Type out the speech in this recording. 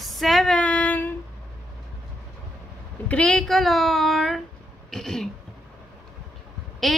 7, grey color.